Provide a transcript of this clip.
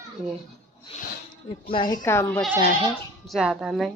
ये इतना ही काम बचा है, ज़्यादा नहीं।